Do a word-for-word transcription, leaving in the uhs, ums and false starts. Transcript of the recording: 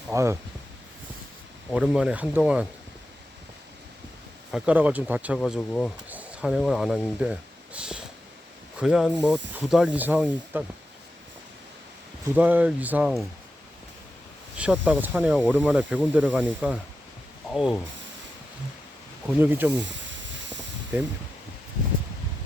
아유, 오랜만에 한동안 발가락을 좀 다쳐가지고 산행을 안 했는데 거의 한 뭐 두 달 이상 있다, 두 달 이상 쉬었다가 산에 오랜만에 백운대를 가니까 아우, 근육이 좀 됨.